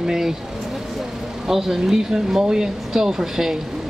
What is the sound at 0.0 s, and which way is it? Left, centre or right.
Vehicle, centre.